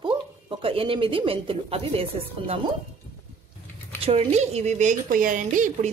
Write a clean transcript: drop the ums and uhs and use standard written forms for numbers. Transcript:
ఒక 8 మెంతులు అవి వేసేసుకుందాము. చూడండి, ఇవి వేగిపోయాయండి. ఇప్పుడు